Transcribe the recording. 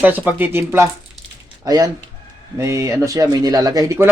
Tayo sa pagtitimpla. Ayan, may ano siya, may nilalagay. Hindi ko alam.